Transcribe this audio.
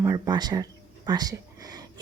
আমার বাসার পাশে।